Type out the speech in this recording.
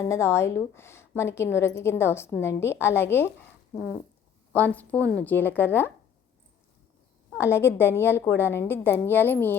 అన్నది ఆయిల్ మనకి నురగ కింద వస్తుందండి. అలాగే 1 స్పూన్ జీలకర్ర, అలాగే ధనియాలు కూడానండి. ధనియాలే మీ.